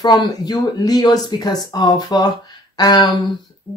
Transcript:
From you Leos because of